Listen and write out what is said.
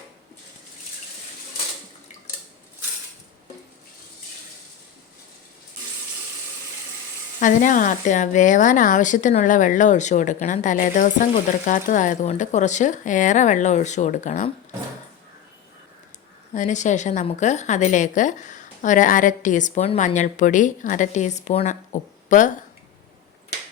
അതിന് വേവാൻ ആവശ്യത്തിനുള്ള വെള്ളം ഒഴിച്ചു കൊടുക്കണം. തലേദിവസം കുതിർക്കാത്തതായതുകൊണ്ട് കുറച്ച് ഏറെ വെള്ളം ഒഴിച്ചു കൊടുക്കണം. അതിനുശേഷം നമുക്ക് അതിലേക്ക് ഒരു അര ടീസ്പൂൺ മഞ്ഞൾപ്പൊടി, അര ടീസ്പൂൺ ഉപ്പ്,